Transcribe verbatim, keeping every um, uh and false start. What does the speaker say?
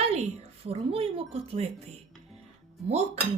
Далі формуємо котлети мокрим.